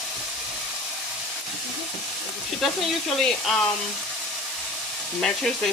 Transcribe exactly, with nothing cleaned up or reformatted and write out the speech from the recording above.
She doesn't usually um measure this.